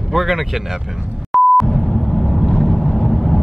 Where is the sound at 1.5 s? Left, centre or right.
Centre.